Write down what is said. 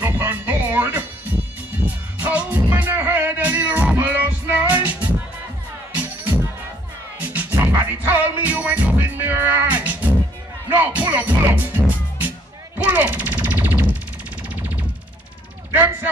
Up on board. Oh man, I heard a little rumor last night. Somebody told me you ain't doing me right. No, pull up, pull up. Pull up. Them say.